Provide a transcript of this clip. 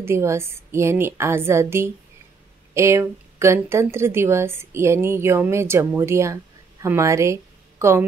दिवस यानी आज़ादी एवं गणतंत्र दिवस यानी यौम जमहूरिया हमारे कौमी।